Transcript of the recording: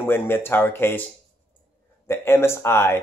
Mid-Tower case, the MSI